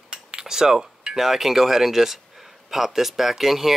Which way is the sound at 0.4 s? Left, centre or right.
Centre.